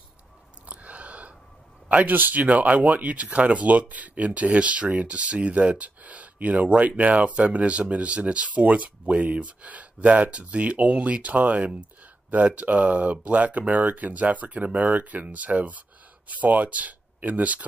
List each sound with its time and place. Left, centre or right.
0.7 s a sound: right
1.9 s speech: right
2.1 s speech: right
2.4 s speech: right